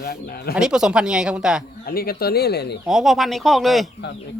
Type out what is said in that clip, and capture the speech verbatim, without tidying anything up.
รักนะ อันนี้ผสมพันธุ์ยังไงครับคุณตา อันนี้ก็ตัวนี้เลยนี่ อ๋อพ่อพันธุ์ในคอกเลย ครับใน